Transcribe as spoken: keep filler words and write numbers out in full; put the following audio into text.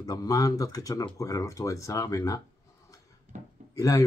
Dhammaan dadka channelka ku xiran horta waa idin salaamaynaa. Ilaahay.